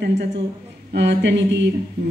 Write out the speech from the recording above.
त्यांचा जो त्यांनी ती.